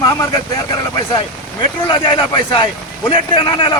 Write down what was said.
महामार्ग तयार करायला पैसा आहे, मेट्रोला द्यायला पैसा आहे, बुलेट ट्रेन आणायला.